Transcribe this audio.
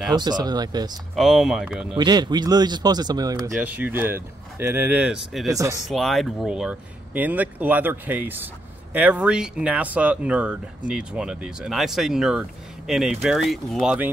Posted something like this. Oh my goodness. We did. We literally just posted something like this. Yes, you did. And it is. It is a slide ruler in the leather case. Every NASA nerd needs one of these. And I say nerd in a very loving